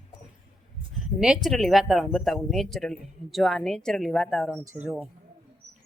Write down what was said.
Naturally વાતાવરણ બતાવું, naturally. જો આ નેચરલી વાતાવરણ છે, જુઓ.